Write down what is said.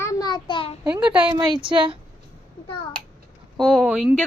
எங்கே டைம் ஆயிடுச்சே? ஓ, இங்கே.